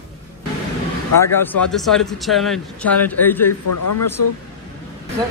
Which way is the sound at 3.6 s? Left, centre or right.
Left.